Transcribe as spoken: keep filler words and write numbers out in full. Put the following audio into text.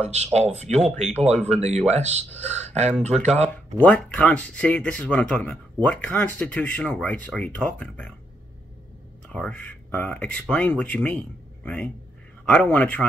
Of your people over in the U S and regard. What con- see, this is what I'm talking about. What constitutional rights are you talking about? Harsh. Uh, explain what you mean, right? I don't want to try.